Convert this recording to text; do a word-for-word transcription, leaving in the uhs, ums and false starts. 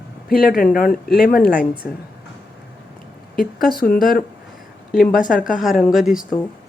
Philodendron lemon लाईमचं. इतका सुंदर लिंबासारखा हा रंग दिसतो.